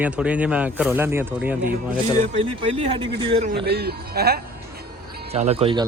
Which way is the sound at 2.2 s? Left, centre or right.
Centre.